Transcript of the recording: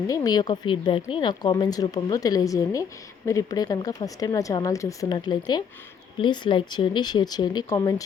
మీ యొక్క ఫీడ్బ్యాక్ని నాకు కామెంట్స్ రూపంలో తెలియజేయండి. మీరు ఇప్పుడే కనుక ఫస్ట్ టైం నా ఛానల్ చూస్తున్నట్లయితే ప్లీజ్ లైక్ చేయండి, షేర్ చేయండి, కామెంట్.